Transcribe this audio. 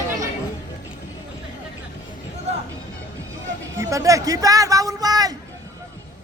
Keeper রে, keeper Babul ভাই।